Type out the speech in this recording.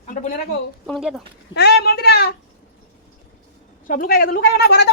আমরা বোনেরা কো। তুমি দিয়ে দাও। এই মন্দিরা, সব লুকাই গেছে, লুকাইও না, ভরা।